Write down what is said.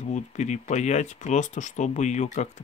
Будут перепаять, просто чтобы ее как-то.